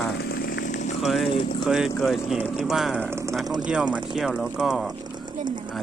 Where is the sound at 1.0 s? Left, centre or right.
Centre.